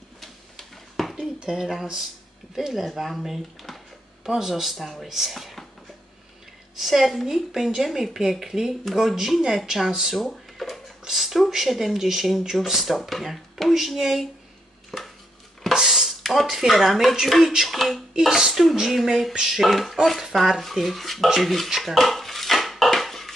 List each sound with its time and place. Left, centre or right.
0.2 s tick-tock: centre
1.4 s speech: centre
4.2 s speech: centre
6.8 s speech: centre
11.1 s speech: centre
14.9 s dishes: centre
15.7 s a sound: centre
16.2 s a sound: centre
16.4 s speech: centre
19.3 s speech: centre
19.6 s speech: centre
21.4 s dishes: centre